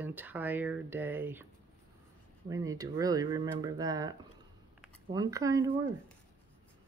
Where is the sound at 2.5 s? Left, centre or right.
Centre.